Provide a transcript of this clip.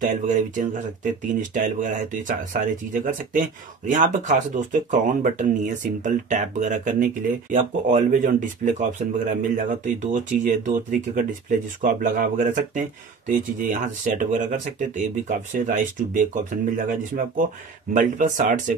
Style वगैरह भी change कर सकते हैं, 3 स्टाइल वगैरह है, तो ये सारी चीजें कर सकते हैं। और यहाँ पे खास दोस्तों क्राउन बटन नहीं है सिंपल टैप वगैरह करने के लिए, ये आपको always on display का ऑप्शन वगैरह मिल जाएगा। तो ये दो चीजें, दो तरीके का डिस्प्ले जिसको आप लगा वगैरह सकते हैं, तो ये चीजें यहाँ से सेट वगैरह कर सकते हैं। तो ये भी काफी से rise to bake का ऑप्शन मिल जाएगा, जिसमें आपको मल्टीपल 60